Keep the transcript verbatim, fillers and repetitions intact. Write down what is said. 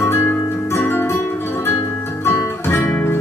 (no speech)